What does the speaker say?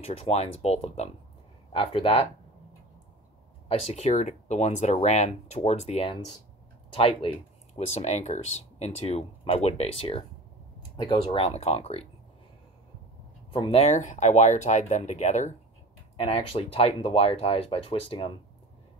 Intertwines both of them. After that, I secured the ones that are ran towards the ends tightly with some anchors into my wood base here that goes around the concrete. From there, I wire tied them together, and I actually tightened the wire ties by twisting them.